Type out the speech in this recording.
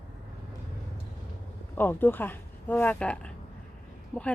ออกอยู่ค่ะ เพราะว่ากะ บ่ค่อย